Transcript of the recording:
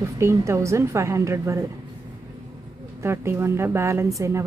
15,500 வருது. 31இல் பேலன்ஸ் என்ன?